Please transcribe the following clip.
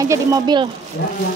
Aja di mobil.